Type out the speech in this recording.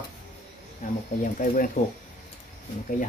Một cái dòng cây quen thuộc, một cây.